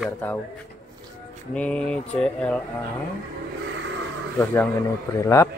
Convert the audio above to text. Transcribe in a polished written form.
Biar tahu. Ini CLA, terus yang ini Brelab.